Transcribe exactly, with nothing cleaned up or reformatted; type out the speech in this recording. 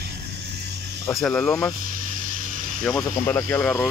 Hacia las lomas. Y vamos a comprar aquí al Algarrobito.